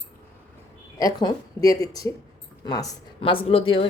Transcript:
এখন দিয়ে দিচ্ছি মাছগুলো দিয়েও।